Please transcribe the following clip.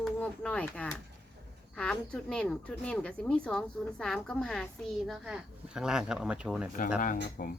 งบหน่อยค่ะ ถามชุดเน้นชุดเน้นก็สิมี203กับ54เนาะค่ะ ข้างล่างครับเอามาโชว์หน่อยครับ ข้างล่างครับผม